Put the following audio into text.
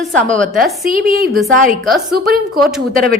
சம்பவத்தை சிபிஐ விசாரிக்க supreme court உத்தரவிட்டு.